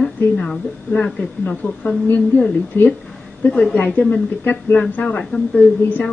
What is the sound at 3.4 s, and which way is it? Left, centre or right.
Speech, left.